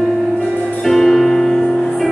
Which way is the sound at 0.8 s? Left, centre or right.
Centre.